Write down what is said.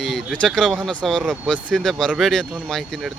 ಈ ದ್ವಿಚಕ್ರ ವಾಹನ ಸವಾರರು ಬಸ್ಸಿಂದ ಬರಬೇಡಿ ಅಂತ ಒಂದು ಮಾಹಿತಿ ನೀಡ್ತಾ.